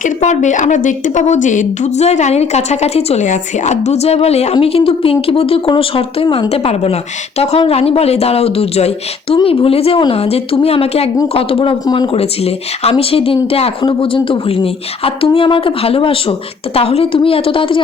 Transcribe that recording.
আজকের পর্বে আমরা দেখতে পাবো যে দুর্জয় রানীর কাছাকাছি চলে আসে আর দুর্জয় বলে, আমি কিন্তু পিঙ্কি বৌদির কোনো শর্তই মানতে পারবো না। তখন রানী বলে, দাঁড়াও দুর্জয়, তুমি ভুলে যেও না যে তুমি আমাকে একদিন কত বড় অপমান করেছিলে, আমি সেই দিনটা এখনো পর্যন্ত ভুলিনি। আর তুমি আমাকে ভালোবাসো, তাহলে তুমি এত তাড়াতাড়ি